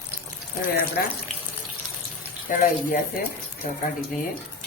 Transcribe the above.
હવે આપણા તળાઈ ગયા છે, તો કાઢી લઈએ.